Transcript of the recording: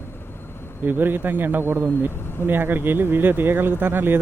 విపరీతంగా ఎండ కొడుతుంది. నేను అక్కడికి వెళ్ళి వీడియో తీయగలుగుతానా లేదా.